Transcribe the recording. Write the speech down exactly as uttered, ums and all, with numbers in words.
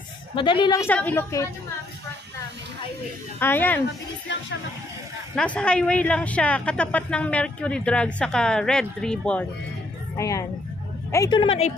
Madali lang siyang i-locate. Ano ma'am, front namin, highway lang. Ayan. Mabilis lang siya makikita. Nasa highway lang siya, katapat ng Mercury Drug saka Red Ribbon. Ayan. Eh, ito naman ay